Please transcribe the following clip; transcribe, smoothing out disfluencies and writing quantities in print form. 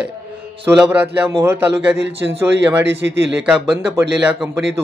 सोलापुरातल्या मोहोळ तालुक्यातील चिंचोळी MIDCतील एका बंद पडलेल्या कंपनीतून.